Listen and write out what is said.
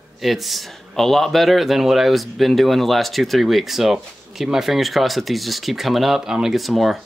It's a lot better than what I've been doing the last 2-3 weeks. So keep my fingers crossed that these just keep coming up. I'm gonna get some more.